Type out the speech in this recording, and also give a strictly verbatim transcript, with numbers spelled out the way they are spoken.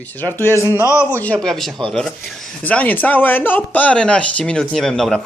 Żartuję, znowu dzisiaj pojawi się horror. Za niecałe, no paręnaście minut, nie wiem, dobra.